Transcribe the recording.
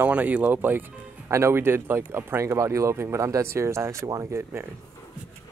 I want to elope. Like, I know we did like a prank about eloping, but I'm dead serious. I actually want to get married.